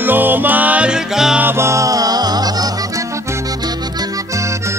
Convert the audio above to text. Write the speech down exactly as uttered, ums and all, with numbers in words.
Lo marcaba.